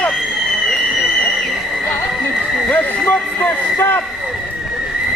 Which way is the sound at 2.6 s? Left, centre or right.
Left.